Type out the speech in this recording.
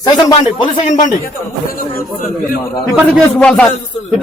Station బండి, police station బండి. తిప్పర్తి పిఎస్కి పోవాలి సార్.